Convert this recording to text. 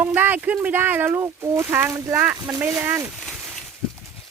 ลงได้ขึ้นไม่ได้แล้วลูกกูทางมันละมันไม่นั่น